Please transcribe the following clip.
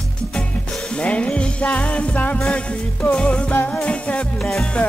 Many times I've heard before, but have never.